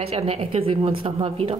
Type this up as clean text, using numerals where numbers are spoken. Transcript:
Gleich an der Ecke sehen wir uns nochmal wieder.